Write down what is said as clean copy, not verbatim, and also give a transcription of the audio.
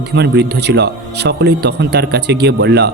বুদ্ধিমান বৃদ্ধ ছিল। সকলেই তখন তার কাছে গিয়ে বলল।